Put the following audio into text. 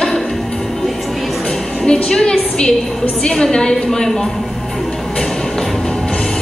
Не чує світ, усі минають мимо.